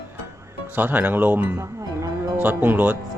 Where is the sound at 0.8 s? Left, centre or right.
Right.